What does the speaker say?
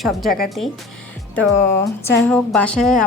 সব জায়গাতেই। তো যাই হোক, বাসায়।